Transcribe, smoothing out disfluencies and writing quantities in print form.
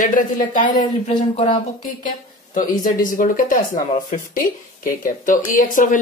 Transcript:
ରେ ଥିଲେ କାଇଁରେ ରିପ୍ରେଜେଣ୍ଟ କରାହବ? K cap. ତ EZ is equal to କେତେ ଆସିଲା ଆମର? 50 k cap. ତ EX ର।